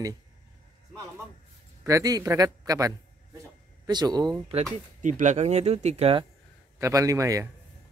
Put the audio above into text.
Ini. Semalam, Bang. Berarti berangkat kapan? Besok. Besok. Oh, berarti di belakangnya itu 385 ya.